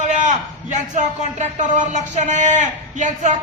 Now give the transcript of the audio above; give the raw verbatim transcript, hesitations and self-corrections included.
यांचं कॉन्ट्रॅक्टरवर लक्ष नाही, यांचं.